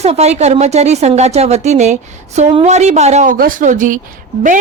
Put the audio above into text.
सफाई कर्मचारी संघाच्या वतीने सोमवारी 12 ऑगस्ट रोजी.